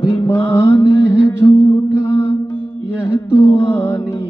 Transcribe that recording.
अभिमान है झूठा यह तो आनी।